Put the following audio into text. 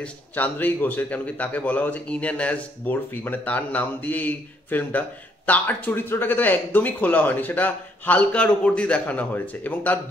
চান্দ্রেয়ী ঘোষের, কেন কি তাকে বলা হয়েছে in and as Barfi, মানে তার নাম দিয়ে এই ফিল্মটা, তার চরিত্রটাকে তো একদমই খোলা হয়নি, সেটা হালকার ওপর দিয়ে দেখানো হয়েছে। এবং তার